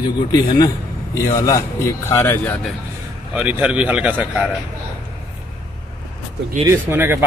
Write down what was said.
जो गोटी है ना ये वाला, ये खा रहा है ज़्यादा, और इधर भी हल्का सा खा रहा है। तो गिरीश होने के बाद।